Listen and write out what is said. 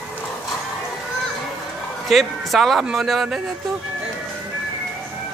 Kip, salam ondel-ondelnya tuh.